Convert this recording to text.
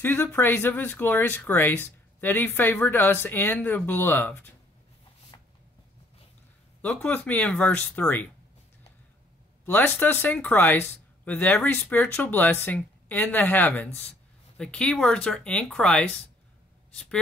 To the praise of his glorious grace that he favored us in the beloved. Look with me in verse 3. Blessed us in Christ with every spiritual blessing in the heavens. The key words are in Christ,